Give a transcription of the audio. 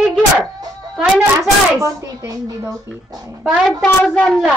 Figure. Final price. Taas mo konti, te, hindi daw kita. Ayan. 5,000 lang.